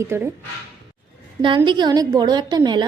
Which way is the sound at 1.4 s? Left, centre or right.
Centre.